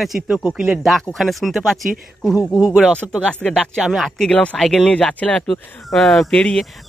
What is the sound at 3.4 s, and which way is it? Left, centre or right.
Speech, centre.